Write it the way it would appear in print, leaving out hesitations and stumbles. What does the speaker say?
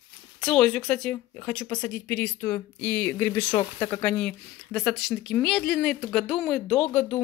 Целозию, кстати, хочу посадить перистую и гребешок, так как они достаточно такие медленные, тугодумые, долго